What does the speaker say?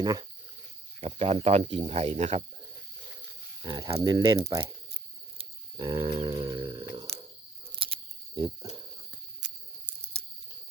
นะ กับการตอนกิ่งไผ่นะครับ ทำเล่นๆไป อึบ